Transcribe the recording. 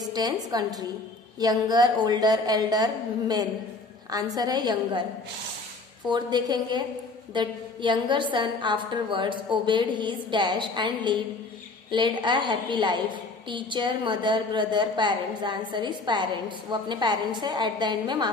Distance country. Younger, older, elder, men. Answer है younger. Fourth देखेंगे, the younger son afterwards obeyed his dash and led a happy life. Teacher, mother, brother, parents. Answer is parents. वो अपने parents से at the end में।